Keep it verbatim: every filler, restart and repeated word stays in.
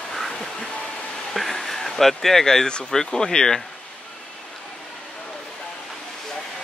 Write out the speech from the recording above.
But yeah, guys, it's super cool here.